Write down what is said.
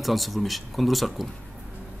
Transformation chondrosarcoma.